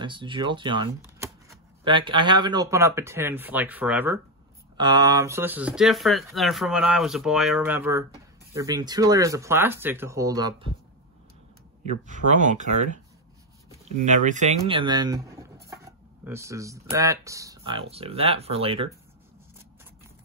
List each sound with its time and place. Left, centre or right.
0.0 s speech: centre
11.8 s speech: right